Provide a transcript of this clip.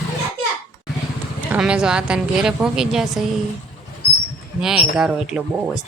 અમે જો આતાને ઘેરે પહોંચી ગયા છે. ન્યાય ગારો એટલો બહુ જ.